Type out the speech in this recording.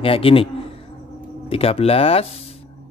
Kayak gini. 13.